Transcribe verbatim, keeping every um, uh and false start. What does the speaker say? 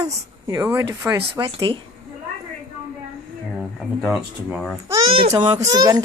You're already very sweaty. Yeah, have a dance tomorrow. Maybe tomorrow because the.